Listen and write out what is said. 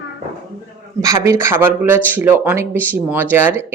ভাবির খাবারগুলো ছিল অনেক বেশি মজার।